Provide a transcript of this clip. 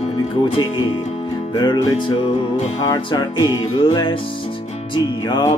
And we go to A. Their little hearts are A blessed, D.